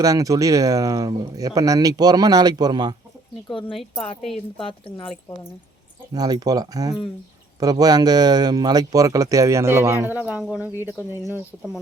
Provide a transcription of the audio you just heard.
சொல்லி எப்போ இன்னைக்கு போகிறோமா நாளைக்கு போகிறோமா? இன்னைக்கு ஒரு நைட் பாட்டே இருந்து பார்த்துட்டுங்க, நாளைக்கு போகலாங்க. நாளைக்கு போகலாம். அப்புறம் போய் அங்கே மலைக்கு போகிறக்கெல்லாம் தேவையானதெல்லாம் வாங்க. தேவையானதெல்லாம் வாங்கணும். வீடு கொஞ்சம் இன்னும் சுத்தம்.